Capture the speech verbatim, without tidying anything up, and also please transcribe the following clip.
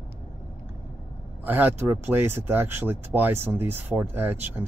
I had to replace it actually twice on this Ford Edge. I'm